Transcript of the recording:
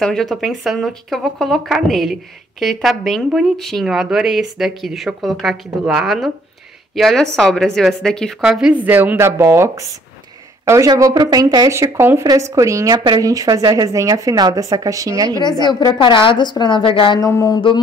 Já tô pensando no que que eu vou colocar nele, que ele tá bem bonitinho, eu adorei esse daqui, deixa eu colocar aqui do lado. E olha só, Brasil, esse daqui ficou a visão da box. Eu já vou pro pentest com frescurinha pra gente fazer a resenha final dessa caixinha linda. Brasil, preparados pra navegar no mundo